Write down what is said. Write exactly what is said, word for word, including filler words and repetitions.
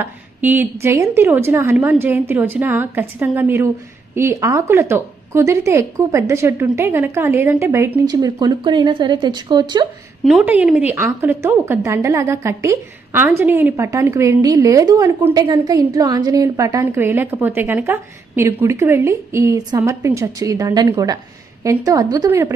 ఈ జయంతి రోజున, హనుమాన్ జయంతి రోజున ఖచ్చితంగా మీరు ఈ ఆకులతో కుదిరితే ఎక్కువ పెద్ద చెట్టు ఉంటే గనక, లేదంటే బయట నుంచి మీరు కొనుక్కునైనా సరే తెచ్చుకోవచ్చు. నూట ఎనిమిది ఆకులతో ఒక దండలాగా కట్టి ఆంజనేయుని పటానికి వేయండి. లేదు అనుకుంటే గనక ఇంట్లో ఆంజనేయుని పటానికి వేయలేకపోతే గనక మీరు గుడికి వెళ్ళి ఈ సమర్పించవచ్చు ఈ దండని కూడా. ఎంతో అద్భుతమైన.